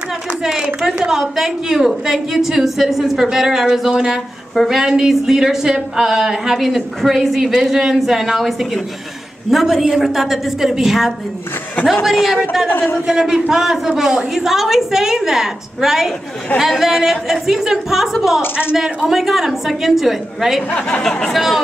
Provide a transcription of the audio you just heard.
I have to say, first of all, thank you. Thank you to Citizens for Better Arizona, for Randy's leadership, having the crazy visions and always thinking, nobody ever thought that this was going to be happening. Nobody ever thought that this was going to be possible. He's always saying that, right? And then it seems impossible, and then, oh my God, I'm sucked into it, right? So.